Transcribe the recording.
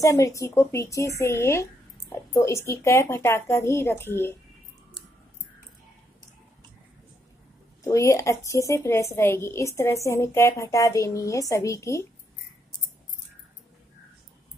मिर्ची को पीछे से ये तो इसकी कैप हटाकर ही रखिए, तो ये अच्छे से फ्रेश रहेगी। इस तरह से हमें कैप हटा देनी है सभी की।